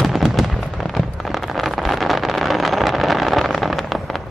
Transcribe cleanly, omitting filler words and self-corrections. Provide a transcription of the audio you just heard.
(no speech)